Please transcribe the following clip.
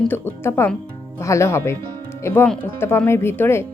কিন্তু উত্তাপাম ভালো হবে এবং উত্তাপামের ভিতরে।